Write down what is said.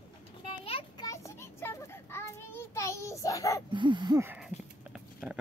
Dar.